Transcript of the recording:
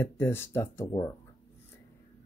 Get this stuff to work.